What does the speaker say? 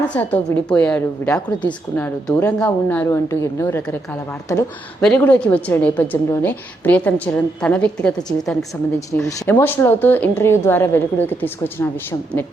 మానసతో విడిపోయారు, విడాకులు తీసుకున్నారు, దూరంగా ఉన్నారు అంటూ ఎన్నో రకరకాల వార్తలు వెలుగులోకి వచ్చిన నేపథ్యంలోనే ప్రియతమ్ చరణ్ తన వ్యక్తిగత జీవితానికి సంబంధించిన ఈ విషయం ఎమోషనల్ అవుతూ ఇంటర్వ్యూ ద్వారా వెలుగులోకి తీసుకొచ్చిన విషయం.